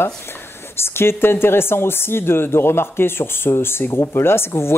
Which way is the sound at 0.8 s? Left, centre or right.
Left.